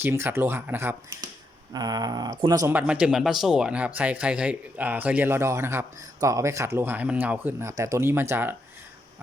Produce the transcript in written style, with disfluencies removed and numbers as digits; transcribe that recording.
รีมขัดโลหะนะครับ คุณสมบัติมันจะเหมือนบัสโซ่นะครับใครเคยเรียนรอดอนะครับ ก็เอาไปขัดโลหะให้มันเงาขึ้นนะครับ แต่ตัวนี้มันจะ